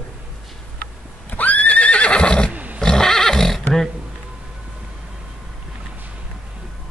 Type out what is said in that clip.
3.